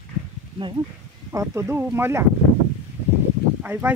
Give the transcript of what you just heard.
Né? Ó, tudo molhado. Aí vai.